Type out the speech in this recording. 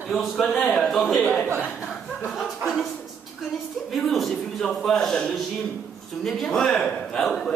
Mais on se connaît, attendez. Tu connais Steve? Mais oui, on s'est vu plusieurs fois à la salle de gym. Vous vous souvenez bien? Ouais. Bah ouais.